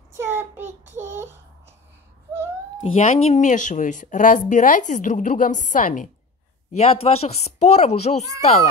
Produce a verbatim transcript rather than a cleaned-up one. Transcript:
Чупики. Я не вмешиваюсь. Разбирайтесь друг с другом сами. Я от ваших споров уже устала.